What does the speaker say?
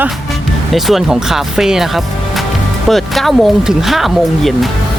ในส่วนของคาเฟ่นะครับ เปิด 9 โมงถึง 5 โมงเย็น